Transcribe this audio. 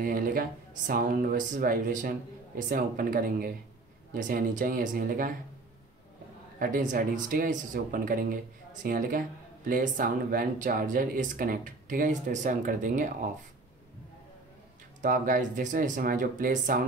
यहाँ लिखा है sound versus vibration, इसे ओपन करेंगे। जैसे यहाँ नीचे आएंगे, जैसे यहाँ लिखा है एटिंग सेटिंग्स, ठीक है, इसे ओपन करेंगे। यहाँ लिखा है play sound when charger is connect, ठीक है, इस तरह से हम कर देंगे ऑफ। तो आप गाइस देख सकते हैं इस समय जो प्ले साउंड।